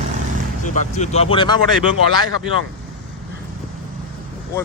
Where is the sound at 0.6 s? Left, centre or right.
Left.